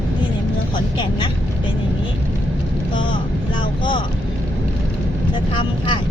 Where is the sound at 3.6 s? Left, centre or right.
Left.